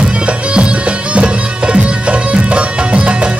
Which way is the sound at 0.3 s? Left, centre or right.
Right.